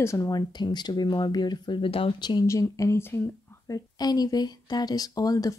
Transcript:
Doesn't want things to be more beautiful without changing anything of it. Anyway, that is all the